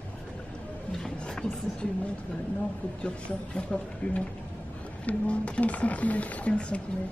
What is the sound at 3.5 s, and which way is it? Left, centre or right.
Speech, left.